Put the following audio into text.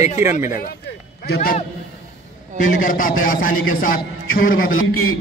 एक ही रन मिलेगा। जब तक फील्ड कर पाते आसानी के साथ छोड़ बदल की।